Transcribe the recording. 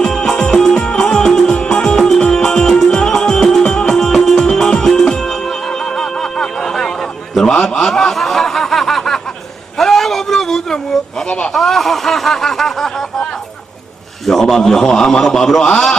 ધન્યવાદ. અરે બાબરો ભૂત રમવો. જહો બાપ જહો, આ મારો બાબરો આ.